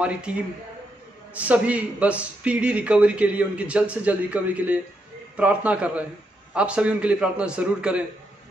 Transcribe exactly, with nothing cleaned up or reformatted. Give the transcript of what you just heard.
हमारी टीम सभी बस स्पीडी रिकवरी के लिए, उनकी जल्द से जल्द रिकवरी के लिए प्रार्थना कर रहे हैं। आप सभी उनके लिए प्रार्थना ज़रूर करें।